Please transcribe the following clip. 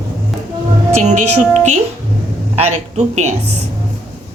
চিংড়ি শুটকি আর একটু পেঁয়াজ।